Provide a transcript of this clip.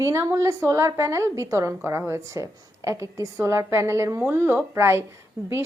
বিনামূল্যে solar panel বিতরণ করা হয়েছে। এক একটি সোলার প্যানেলের মূল্য প্রায় 20।